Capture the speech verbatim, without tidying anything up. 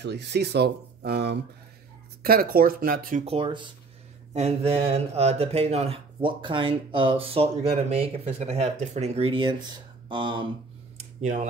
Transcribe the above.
Sea salt, um, kind of coarse, but not too coarse. And then uh, depending on what kind of salt you're gonna make, if it's gonna have different ingredients, um, you know,